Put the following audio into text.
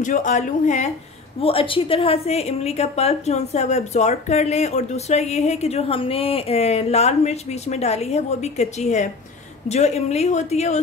जो आलू हैं वो अच्छी तरह से इमली का पल्प जो है वो एब्जॉर्ब कर लें। और दूसरा ये है कि जो हमने लाल मिर्च बीच में डाली है वो भी कच्ची है। जो इमली होती है।